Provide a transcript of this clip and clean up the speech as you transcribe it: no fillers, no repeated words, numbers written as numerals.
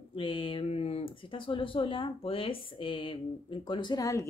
Si estás solo sola, podés conocer a alguien.